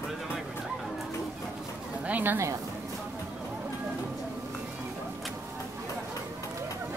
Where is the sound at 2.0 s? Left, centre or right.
Right.